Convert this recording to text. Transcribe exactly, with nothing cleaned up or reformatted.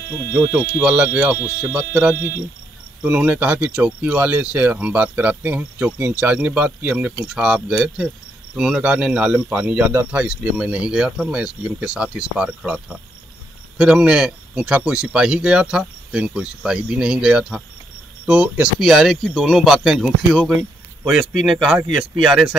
तो जो चौकी वाला गया उससे बात करा दीजिए। तो उन्होंने कहा कि चौकी वाले से हम बात कराते हैं। चौकी इंचार्ज ने बात की, हमने पूछा आप गए थे? तो उन्होंने कहा नहीं, नाले में पानी ज़्यादा था इसलिए मैं नहीं गया था, मैं S D M के साथ इस पार खड़ा था। फिर हमने पूछा कोई सिपाही गया था? तो इन कोई सिपाही भी नहीं गया था। तो S P R A की दोनों बातें झूठी हो गई और एस पी ने कहा कि S P R A.